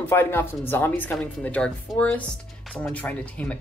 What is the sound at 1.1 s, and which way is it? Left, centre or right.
Speech, centre.